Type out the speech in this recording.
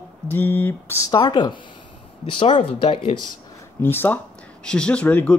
The starter of the deck is Nissa. She's just really good.